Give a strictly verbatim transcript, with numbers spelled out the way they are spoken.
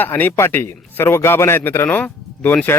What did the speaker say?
आणि पाटी सर्व गाभण आहेत मित्रांनो, दोन शेळ्या.